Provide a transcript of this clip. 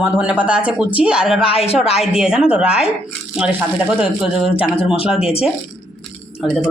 ধনে পাতা আছে কুচি, আর রাই, সব রাই দিয়ে জানো তো, রাই। আর সাথে দেখো তো একটু চানাচুর মশলাও দিয়েছে। আর দেখো।